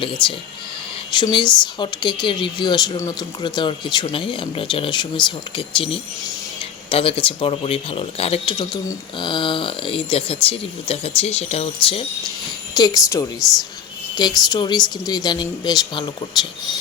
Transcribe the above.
লেগেছে। সুমিস হট কেকের রিভিউ আসলে নতুন করে দেওয়ার কিছু নাই, আমরা যারা সুমিস হট কেক চিনি তাদের কাছে বরাবরই ভালো লাগে। আরেকটা নতুন দেখাচ্ছি, রিভিউ দেখাচ্ছি, সেটা হচ্ছে cake stories. Cake stories কিন্তু ইদানিং বেশ ভালো করছে।